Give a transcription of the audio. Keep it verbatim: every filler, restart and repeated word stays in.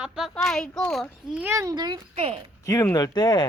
아빠가 이거 기름 넣을 때. 기름 넣을 때.